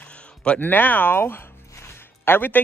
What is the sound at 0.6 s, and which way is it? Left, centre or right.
Speech, left.